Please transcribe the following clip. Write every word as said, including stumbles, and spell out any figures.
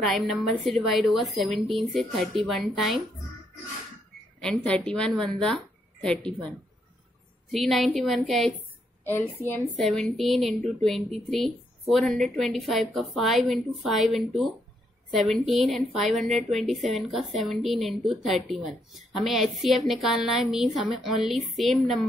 Prime number से divide होगा seventeen से thirty one time and thirty one one za thirty one. Three ninety one का L C M seventeen into twenty three, four hundred twenty five का five into five into seventeen and five hundred twenty seven का seventeen into thirty one. हमें H C F निकालना है, means हमें only same number.